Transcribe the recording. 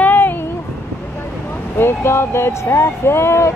With all the traffic.